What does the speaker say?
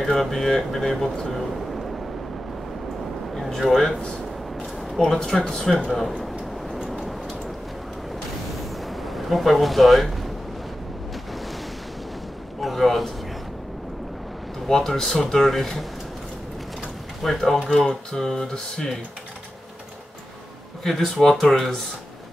Gonna be been able to enjoy it. Oh, let's try to swim now. I hope I won't die. Oh god. The water is so dirty. Wait, I'll go to the sea. Okay, this water is